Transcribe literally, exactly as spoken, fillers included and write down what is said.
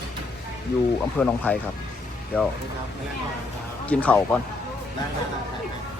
อยู่อำเภอหนองไผ่ครับ เดี๋ยว กินข้าวก่อน